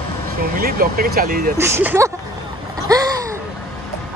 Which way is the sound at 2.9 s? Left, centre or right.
Centre.